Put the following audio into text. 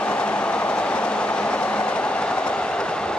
(no speech)